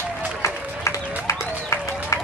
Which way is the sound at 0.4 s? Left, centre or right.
Left.